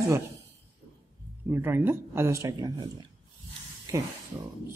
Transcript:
Well. We'll be drawing the other strike lines as well. Okay, so.